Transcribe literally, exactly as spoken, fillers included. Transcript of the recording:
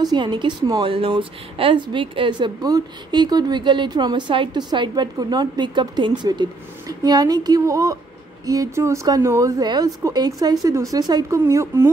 यानी कि small nose, as big as a boot. He could wiggle it from a side to side but could not pick up things with it. यानी कि वो ये जो उसका nose है, उसको एक साइड से दूसरे साइड को मूव।